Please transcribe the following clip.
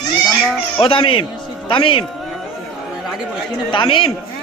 ও Tamim, Tamim, Tamim.